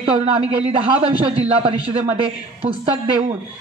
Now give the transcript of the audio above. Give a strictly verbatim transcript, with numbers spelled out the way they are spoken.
करून आम्ही गेली दहा वर्ष जिल्हा परिषदेमध्ये पुस्तक देऊन.